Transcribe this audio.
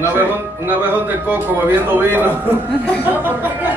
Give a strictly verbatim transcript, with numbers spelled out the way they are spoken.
Un abejón, un abejón de coco bebiendo vino.